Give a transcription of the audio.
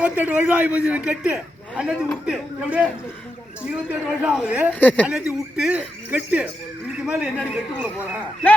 28 வருஷம் ஆகி போச்சு கெட்டு அன்னத்தி விட்டு. எப்படி 28 வருஷம் ஆகுது அன்னத்தி விட்டு கெட்டு. இதுக்கு மேல என்னடி கெட்டு போட போறேன்?